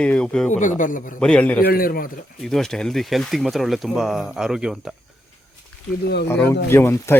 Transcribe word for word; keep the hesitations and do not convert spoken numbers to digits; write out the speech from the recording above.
ಉಪಯೋಗ ಉಪಯೋಗ ಬರಲ್ಲ ಬರಲ್ಲ. ಬರೀ ಎಳ್ನೀರು. ಎಳ್ನೀರು ಮಾತ್ರ. ಇದು ಅಷ್ಟೇ, ಹೆಲ್ದಿ, ಹೆಲ್ತಿಗೆ ಮಾತ್ರ ಒಳ್ಳೆ, ತುಂಬಾ ಆರೋಗ್ಯವಂತ. ಇದು ಆರೋಗ್ಯವಂತ.